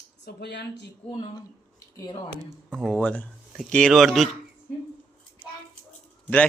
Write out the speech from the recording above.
સફરજન, ચીકુ ને કેરો અને હોવે, તે કેરું અડધું જ. દ્રાક્ષ.